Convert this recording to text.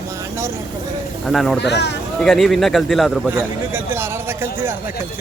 ಅಣ್ಣವ್ರು ನೋಡ್ಕೊಡ್ತಾರೆ. ಅಣ್ಣ ನೋಡ್ತಾರೆ. ಈಗ ನೀವು ಇನ್ನೂ ಕಲ್ತಿಲ್ಲ ಅದ್ರ ಬಗ್ಗೆ? ಇನ್ನೂ ಕಲ್ತಿಲ್ಲ, ಅರ್ಧ ಕಲ್ತೀವಿ, ಅರ್ಧ ಕಲ್ತಿಲ್ಲ.